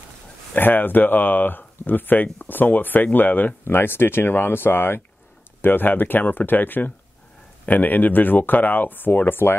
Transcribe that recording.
It has the fake, somewhat fake leather, nice stitching around the side. Does have the camera protection and the individual cutout for the flash.